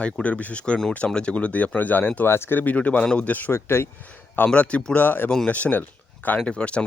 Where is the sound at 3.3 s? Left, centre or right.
Left.